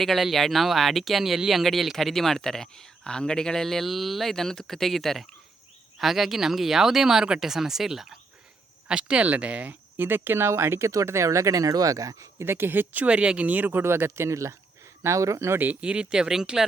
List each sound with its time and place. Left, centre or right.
0.0 s speech: centre; by 9.7 s right
10.2 s speech: right
12.4 s speech: right
13.1 s speech: centre
13.8 s speech: right
15.5 s speech: right
15.8 s speech: centre